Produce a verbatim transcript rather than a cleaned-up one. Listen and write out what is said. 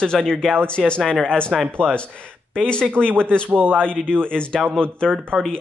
On your Galaxy S nine or S nine Plus. Basically, what this will allow you to do is download third-party